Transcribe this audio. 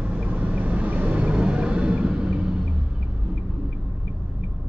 (no speech)